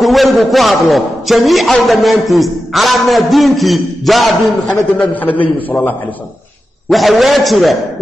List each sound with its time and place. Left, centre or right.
0.0 s a man's voice: centre
4.9 s a man's voice: centre
6.9 s a man's voice: centre